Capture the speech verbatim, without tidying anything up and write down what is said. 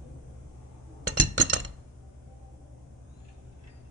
(no speech)